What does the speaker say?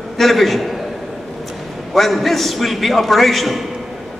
Television. When this will be operational,